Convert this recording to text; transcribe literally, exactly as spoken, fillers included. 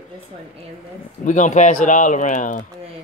This one and this. We're gonna pass it all around. And then.